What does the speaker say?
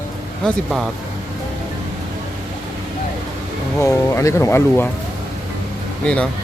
50 บาท โอ้โห อันนี้ขนมอาลัว นี่นะ